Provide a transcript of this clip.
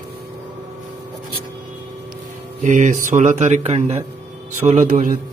ये 16 तारीख का अंडा है, 16/2023।